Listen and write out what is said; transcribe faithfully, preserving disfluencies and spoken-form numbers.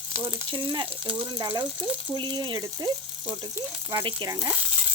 ஒரு சின்ன உருண்டை அளவுக்கு புளியும் எடுத்து போட்டுக்கு வதக்கிறேங்க.